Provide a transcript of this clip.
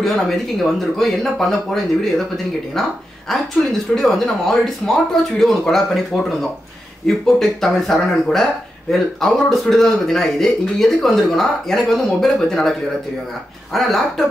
நம்ம எதுக்கு இங்கே வந்திருக்கோம், என்ன பண்ண போகிறோம், இந்த வீடியோ எதை பற்றினு கேட்டிங்கன்னா, ஆக்சுவலி இந்த ஸ்டுடியோ வந்து நம்ம already smart watch video ஒன்று கொலாப் பண்ணி போட்டிருந்தோம். இப்போ டெக் தமிழ் சரவணன் கூட. வெல், அவரோட ஸ்டுடியோ தான் பார்த்தீங்கன்னா இது. இங்கே எதுக்கு வந்திருக்கோம்னா, எனக்கு வந்து மொபைலை பற்றி நல்லா கிளியராக தெரியுங்க. ஆனால் லேப்டாப்